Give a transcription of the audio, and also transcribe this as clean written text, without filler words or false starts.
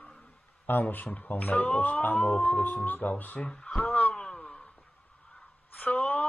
ამოსუნთქვა უნდა იყოს ამოუხრის მსგავსი.